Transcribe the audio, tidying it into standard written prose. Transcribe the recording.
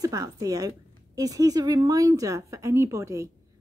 About Theo is he's a reminder for anybody.